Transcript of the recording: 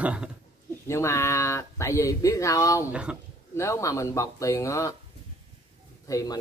Nhưng mà tại vì biết sao không? Nếu mà mình bọc tiền á thì mình.